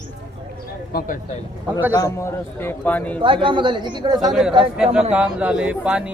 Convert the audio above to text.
पंकज ताईला. पंकजा. काम, रस्ते, पाणी. काय कामं झाले एकीकडे? सगळे रस्त्याचं काम झाले, पाणी.